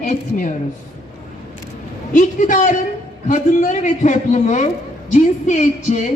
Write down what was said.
Etmiyoruz. İktidarın kadınları ve toplumu cinsiyetçi,